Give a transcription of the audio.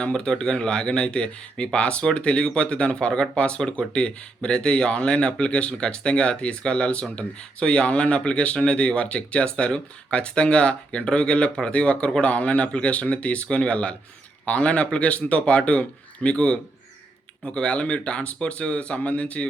Number తోటి కానీ login అయితే మీ పాస్వర్డ్ తెలియకపోతే దాన్ని ఫర్గట్ పాస్వర్డ్ కొట్టి మీరైతే ఈ ఆన్లైన్ అప్లికేషన్ ఖచ్చితంగా తీసుకెళ్లాల్సి ఉంటుంది. సో ఈ ఆన్లైన్ అప్లికేషన్ అనేది వారు చెక్ చేస్తారు. ఖచ్చితంగా ఇంటర్వ్యూకి వెళ్ళే ప్రతి ఒక్కరు కూడా ఆన్లైన్ అప్లికేషన్ని తీసుకొని వెళ్ళాలి. ఆన్లైన్ అప్లికేషన్తో పాటు మీకు ఒకవేళ మీరు ట్రాన్స్పోర్ట్స్ సంబంధించి.